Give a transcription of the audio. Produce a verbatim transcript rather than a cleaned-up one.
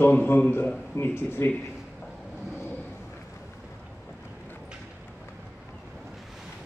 Nittonhundranittiotre.